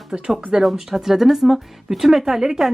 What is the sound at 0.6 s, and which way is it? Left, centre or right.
Speech, centre.